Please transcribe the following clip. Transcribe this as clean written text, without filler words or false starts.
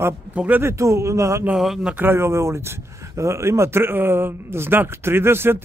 A pogledaj tu na kraju ove ulice. Ima znak 30.